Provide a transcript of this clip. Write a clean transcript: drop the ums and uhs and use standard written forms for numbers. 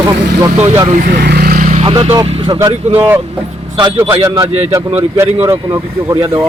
গর্ত হইয়া রয়েছে। আমরা তো সরকারি কোনো সাহায্য পাইয়ার না যে এটা কোনো রিপেয়ারিংয়েরও কোনো কিছু করিয়া দেওয়া।